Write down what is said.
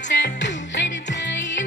तू हर जाई।